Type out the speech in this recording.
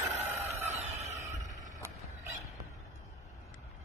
(no speech)